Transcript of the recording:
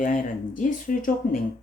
고양이라든지 수족냉.